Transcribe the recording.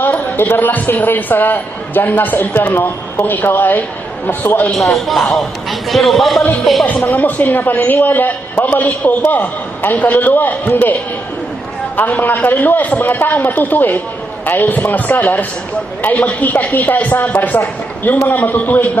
Everlasting rin sa Jannah, sa impyerno, kung ikaw ay masuwail na tao. Pero babalik po ba sa mga Muslim na paniniwala, babalik po ba ang kaluluwa? Hindi. Ang mga kaluluwa sa mga taong matutuwid, ayon sa mga scholars, ay magkita-kita sa barzakh. Yung mga matutuwid.